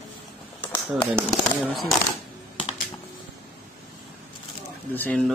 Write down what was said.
Tuh, dan isinya apa sih? Sendok.